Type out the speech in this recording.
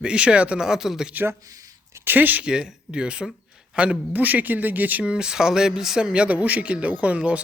Ve iş hayatına atıldıkça keşke diyorsun. Hani bu şekilde geçimimi sağlayabilsem ya da bu şekilde o konumda olsam.